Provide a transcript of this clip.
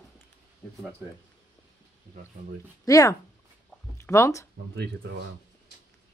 Je hebt er maar twee. In plaats van drie. Ja. Want? Want drie zit er al aan.